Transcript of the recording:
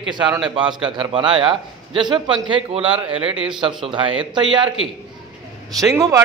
किसानों ने बांस का घर बनाया, जिसमें पंखे, कूलर, एलईडी सब सुविधाएं तैयार की। सिंघू।